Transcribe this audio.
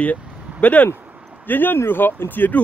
But then yɛnyɛ nnuru hɔ, nti yɛdu.